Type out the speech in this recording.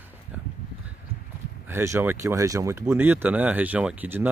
A região aqui é uma região muito bonita, né? A região aqui de